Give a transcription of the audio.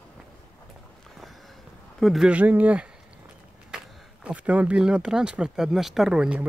Тут движение автомобильного транспорта одностороннее.